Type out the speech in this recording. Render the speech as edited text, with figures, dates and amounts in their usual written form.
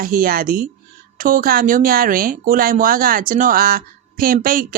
ဟေရသည်။ထိုအခါမျိုးများတွင် ကိုလိုင်ဘွားကကျွန်တော်အားဖင်ပိတ်